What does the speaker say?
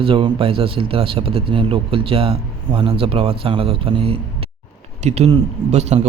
जवळून पाहायचं असेल तर अशा पद्धतीने लोकलच्या वाहनांचा प्रवास चांगलाच असतो आणि तिथून बसस्थानका.